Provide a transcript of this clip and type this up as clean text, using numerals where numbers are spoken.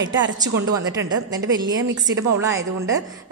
അരച്ചു കൊണ്ടുവന്നിട്ടുണ്ട്. എന്റെ വലിയ മിക്സിയുടെ ബൗളായതുകൊണ്ട്.